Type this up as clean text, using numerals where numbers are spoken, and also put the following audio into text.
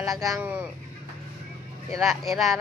Talagang.